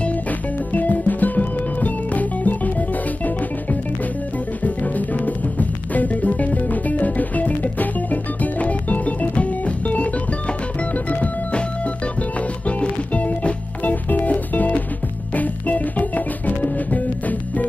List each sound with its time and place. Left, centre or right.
0.7 s music: left
4.6 s music: left
11.1 s music: left
12.6 s music: left